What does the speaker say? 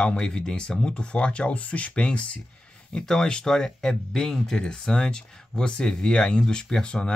Uma evidência muito forte ao suspense. Então a história é bem interessante, você vê ainda os personagens.